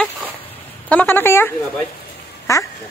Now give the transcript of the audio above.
Tama ka na kaya? Ha?